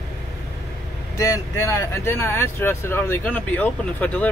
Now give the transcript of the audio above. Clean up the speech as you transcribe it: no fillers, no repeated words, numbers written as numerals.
Then I asked her, I said, are they going to be open if I deliver?